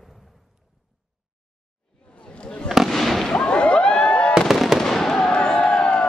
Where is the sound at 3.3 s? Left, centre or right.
Left.